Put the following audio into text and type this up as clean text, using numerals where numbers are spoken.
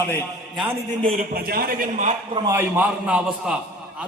ഞാൻ ഇതിന്റെ ഒരു പ്രചാരകൻ മാത്രമായി മാറുന്ന അവസ്ഥ.